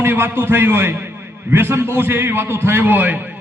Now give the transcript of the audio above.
વાતો થઈ હોય, વ્યસન બહુ છે એવી વાતો થઈ હોય.